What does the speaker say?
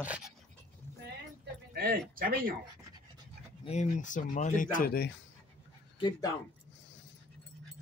Hey, Chaviño. Need some money today. Keep down.